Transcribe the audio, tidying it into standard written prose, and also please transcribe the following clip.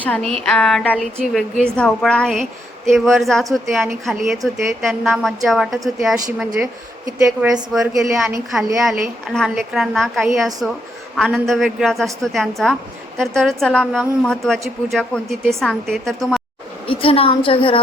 आणि डालीची वेगळीच धावपळ आहे. ते वर जात होते आणि खाली येत होते. त्यांना मज्जा वाटत होती अशी, म्हणजे कित्येक वेळेस वर गेले आणि खाली आले. लहान लेकरांना काही असो, आनंद वेगळाच असतो त्यांचा. तर तर चला मग, महत्त्वाची पूजा कोणती ते सांगते. तर तुम्हाला इथं ना आमच्या घरा.